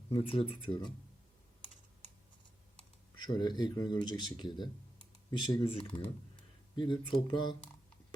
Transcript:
Nötre tutuyorum. Şöyle ekranı görecek şekilde bir şey gözükmüyor. Bir de toprağa.